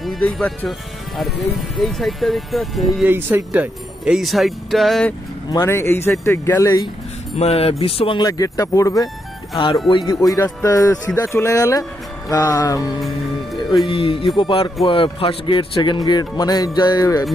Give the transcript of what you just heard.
বুঝতেই পারছো। আর এই সাইডটা দেখতে পাচ্ছ, এই সাইডটায় মানে এই সাইডটায় গেলেই বিশ্ববাংলা গেটটা পড়বে। আর ওই রাস্তা সিধা চলে গেলে ওই eco park first gate second gate, মানে যা।